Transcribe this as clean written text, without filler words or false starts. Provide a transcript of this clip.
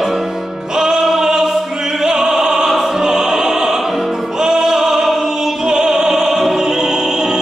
Готов скрываться вам в угоду.